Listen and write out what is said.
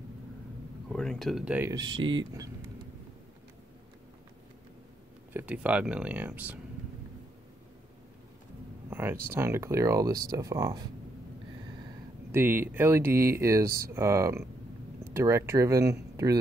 According to the data sheet, 55 milliamps. Alright, it's time to clear all this stuff off. The LED is direct driven through the